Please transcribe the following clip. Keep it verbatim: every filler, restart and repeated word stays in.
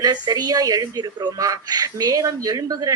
சரியா எழும்பி இருக்கிறோமா? மேகம் எழும்புகிற.